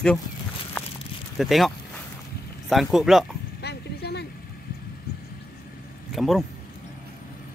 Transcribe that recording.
Jom. Kita tengok. Sangkut pula. Man, macam bisa, Man. Ikan burung.